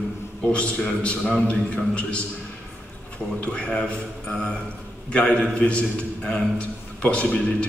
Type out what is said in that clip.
Austria and surrounding countries to have a guided visit and the possibility.